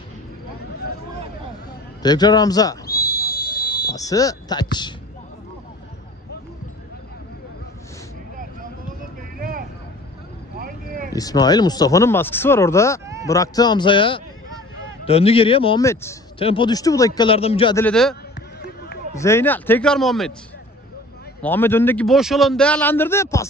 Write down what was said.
Tekrar Hamza. Pası taç. İsmail, Mustafa'nın baskısı var orada. Bıraktı Hamza'ya. Döndü geriye Muhammed. Tempo düştü bu dakikalarda mücadelede. Zeynel tekrar Muhammed. Muhammed önündeki boş alanı değerlendirdi. Pas.